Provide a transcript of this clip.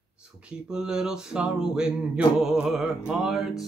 So keep a little sorrow in your heart.